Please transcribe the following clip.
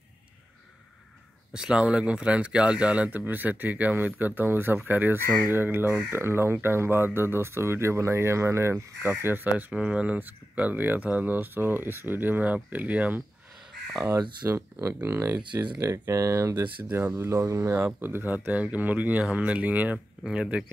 अस्सलाम वालेकुम फ्रेंड्स, क्या हाल चाल है? तबीयत से ठीक है? उम्मीद करता हूँ सब खैरियत से होंगे। लॉन्ग टाइम बाद दोस्तों वीडियो बनाई है मैंने, काफ़ी अर्सा इसमें मैंने स्किप कर दिया था। दोस्तों इस वीडियो में आपके लिए हम आज एक नई चीज़ लेके आए हैं। देसी देहात व्लॉग में आपको दिखाते हैं कि मुर्गियाँ हमने ली हैं। ये देखें।